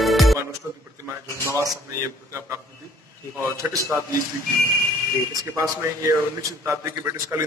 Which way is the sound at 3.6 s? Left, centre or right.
Centre.